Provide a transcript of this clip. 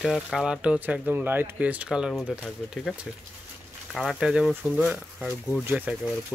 এটা কালারটা হচ্ছে একদম light paste colour মধ্যে থাকবে, ঠিক আছে? কালারটা যেমন সুন্দর আর গর্জিয়াস একেবারে।